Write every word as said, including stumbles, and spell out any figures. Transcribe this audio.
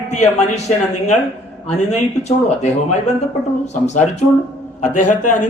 കിട്ടിയ മനുഷ്യനെ നിങ്ങൾ അനുനയിപ്പിച്ചോളൂ, അദ്ദേഹവുമായി ബന്ധപ്പെട്ടോളൂ, സംസാരിച്ചോളൂ, അദ്ദേഹത്തെ അനു.